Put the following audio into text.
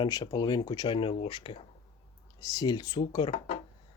Менше половинку чайної ложки. Сіль, цукор.